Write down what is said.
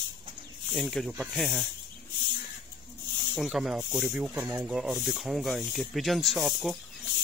इनके जो पट्ठे हैं उनका मैं आपको रिव्यू करवाऊंगा और दिखाऊंगा इनके पिजन्स आपको।